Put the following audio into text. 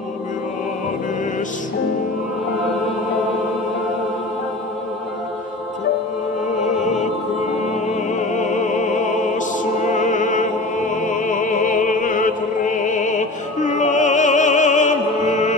A nessun toccasse altro la.